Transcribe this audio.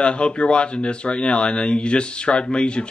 I hope you're watching this right now, and then you just subscribe to my YouTube